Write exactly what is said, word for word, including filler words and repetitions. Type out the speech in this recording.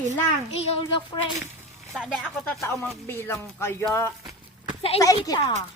Bilang. Iyo, lo friend. Ta di ako tatao magbilang kaya. Sa Sa kita.